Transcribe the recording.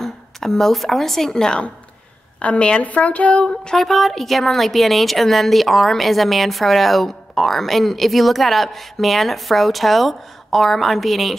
A Mof, I want to say, no. A Manfrotto tripod. You get them on like B&H, and then the arm is a Manfrotto arm. And if you look that up, Manfrotto arm on B&H.